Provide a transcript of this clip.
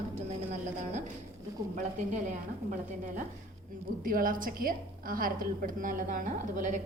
അകറ്റുന്നതിന് നല്ലതാണ്. ഇത് കുമ്പളത്തിന്റെ ഇലയാണ്. കുമ്പളത്തിന്റെ ഇല ബുദ്ധി വളർച്ചയ്ക്ക് ആഹാരത്തിൽ ഉൾപ്പെടുത്തുന്നത് നല്ലതാണ്. അതുപോലെ.